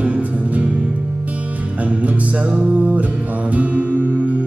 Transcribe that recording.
And looks out upon.